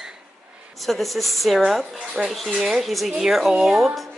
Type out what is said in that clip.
So this is Syrup right here. He's a year old.